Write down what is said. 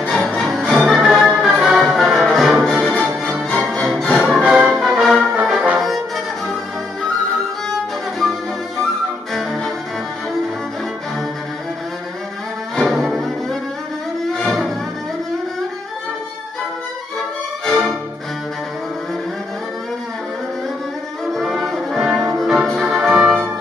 (no speech)